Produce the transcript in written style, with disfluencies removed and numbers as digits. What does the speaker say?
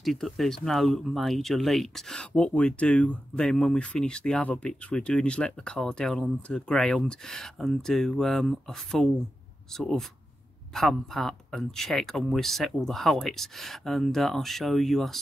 That there's no major leaks. What we do then when we finish the other bits we're doing is let the car down onto the ground and do a full sort of pump up and check, and we'll set all the heights, and I'll show you us.